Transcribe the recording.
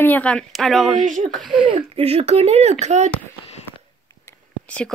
Alors, Je connais le code. C'est quoi?